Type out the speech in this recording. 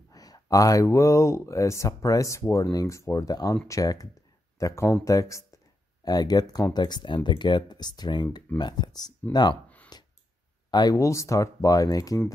I will suppress warnings for the unchecked, the context, getContext, and the getString methods. Now, I will start by making